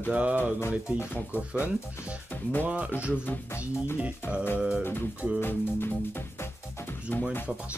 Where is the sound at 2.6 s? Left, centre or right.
Right.